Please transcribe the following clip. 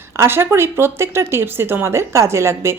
আশা করি প্রত্যেকটা টিপসই তোমাদের কাজে লাগবে।